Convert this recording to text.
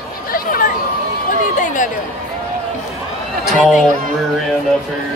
What do you think I do? Tall rear end up here.